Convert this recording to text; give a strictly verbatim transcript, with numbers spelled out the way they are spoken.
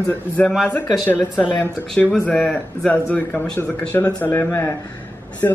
זה, זה מה זה קשה לצלם, תקשיבו, זה, זה הזוי כמה שזה קשה לצלם.